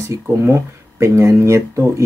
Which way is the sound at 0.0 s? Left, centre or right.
Right.